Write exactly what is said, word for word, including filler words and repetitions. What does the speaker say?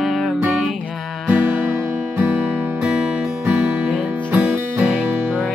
Me out. Been through fake breaks.